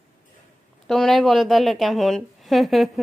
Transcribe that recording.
তোমরাই বলো তাহলে কেমন।